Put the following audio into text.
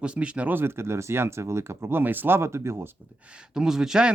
Космічна розвідка для росіян — це велика проблема, і слава тобі, Господи. Тому, звичайно.